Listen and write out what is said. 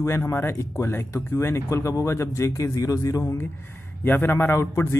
Qn हमारा equal है। तो Qn equal कब होगा, जब JK 0 0 होंगे, या फिर हमारा आउटपुट।